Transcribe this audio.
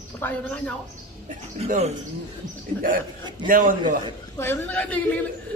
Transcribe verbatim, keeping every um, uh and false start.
Papa, yow da ngaa ñaaw. Non, ñaawoon nga wax. Waaye yow da ngaa dégg léegi.